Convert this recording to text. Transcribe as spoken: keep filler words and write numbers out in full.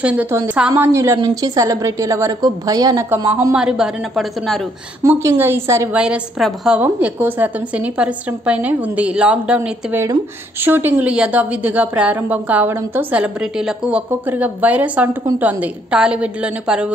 చెందుతోంది. సామాన్యుల నుంచి సెలబ్రిటీల వరకు భయానక మహమ్మారి బారిన పడుతున్నారు. ముఖ్యంగా ఈసారి వైరస్ ప్రభావం ఎక్కువ శాతం సినీ పరిశ్రమపైనే ఉంది. లాక్డౌన్ ఎత్తివేయడం, షూటింగ్లు యథావిధిగా ప్రారంభం కావడంతో సెలబ్రిటీలకు ఒక్కొక్కరిగా వైరస్ అంటుకుంటోంది. టాలీవుడ్లోని పలువురు.